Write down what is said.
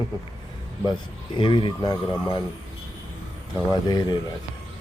બસ એવી રીતના ગ્રહમાન થવા જઈ રહેલા છે.